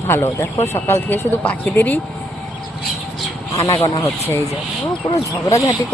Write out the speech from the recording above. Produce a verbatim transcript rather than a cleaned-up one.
ভালো। দেখো সকাল থেকে শুধু পাখিদেরই আনাগোনা হচ্ছে। এই যে ও পুরো ঝগড়াঝাটি।